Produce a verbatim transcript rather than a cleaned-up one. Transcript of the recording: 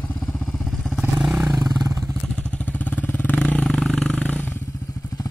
(no speech)